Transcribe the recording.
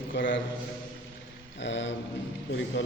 করার পরিকল্পনা।